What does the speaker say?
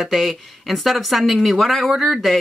That they, instead of sending me what I ordered, they